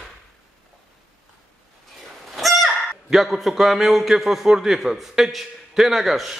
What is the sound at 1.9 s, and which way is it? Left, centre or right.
Speech, centre.